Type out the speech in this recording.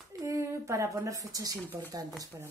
Para poner fechas importantes para